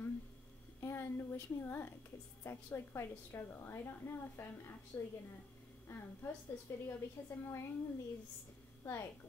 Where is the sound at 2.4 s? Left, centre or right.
Left.